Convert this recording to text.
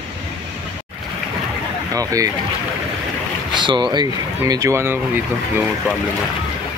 Okay. So, ay, medyo ano dito. No problem.